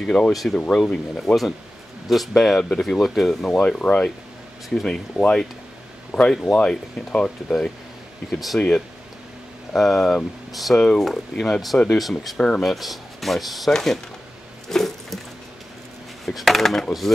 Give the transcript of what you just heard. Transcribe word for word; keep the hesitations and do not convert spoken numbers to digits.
You could always see the roving in it. It wasn't this bad, but if you looked at it in the light right, excuse me, light, right light, I can't talk today, you could see it. Um, so, you know, I decided to do some experiments. My second experiment was this.